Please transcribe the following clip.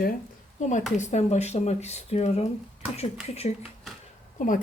Domatesten başlamak istiyorum. Küçük küçük.